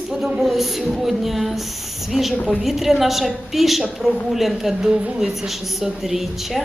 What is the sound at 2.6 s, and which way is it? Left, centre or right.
A woman's voice, centre.